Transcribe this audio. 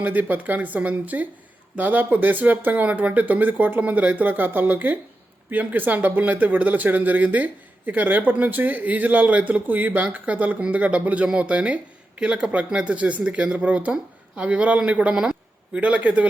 నిధి పథకానికి సంబంధించి దాదాపు దేశవ్యాప్తంగా ఉన్నటువంటి 9 కోట్ల మంది రైతుల ఖాతాల్లోకి పిఎం కిసాన్ డబ్బులను అయితే విడుదల చేయడం జరిగింది. ఇక రేపటి నుంచి ఈ జిల్లాల రైతులకు ఈ బ్యాంకు ఖాతాలకు ముందుగా డబ్బులు జమ అవుతాయని కీలక ప్రకటన అయితే చేసింది కేంద్ర ప్రభుత్వం. ఆ వివరాలన్నీ కూడా మనం వీడియోలకైతే.